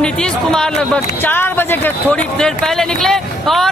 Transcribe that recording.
नीतीश कुमार लगभग 4 बजे के थोड़ी देर पहले निकले और।